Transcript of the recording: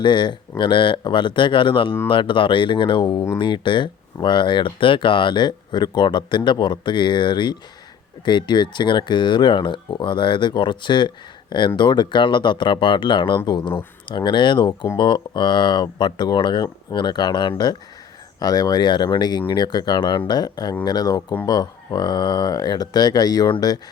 ഇങ്ങനെ വലത്തേ കാല് നന്നായിട്ട് തറയിൽ ഇങ്ങനെ ഊന്നിയിട്ട് ഇടത്തെ കാല് ഒരു കുടത്തിന്റെ പുറത്ത് കയറ്റി വെച്ച് ഇങ്ങനെ കയറുകയാണ്. അതായത് കുറച്ച് എന്തോ എടുക്കാനുള്ള തത്രപ്പാടിലാണെന്ന് തോന്നുന്നു. അങ്ങനെ നോക്കുമ്പോൾ പട്ടുകോണകം ഇങ്ങനെ കാണാണ്ട്, അതേമാതിരി അരമണി കിങ്ങിണിയൊക്കെ കാണാണ്ട് അങ്ങനെ നോക്കുമ്പോൾ ഇടത്തെ കൈ കൊണ്ട്.